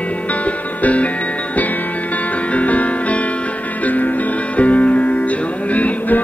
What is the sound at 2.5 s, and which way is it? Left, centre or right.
Music, left.